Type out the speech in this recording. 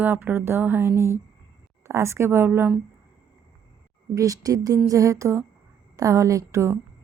Upload দেওয়া হয়নি। আজকে ভাবলাম বৃষ্টির দিন যেহেতু, তাহলে একটু।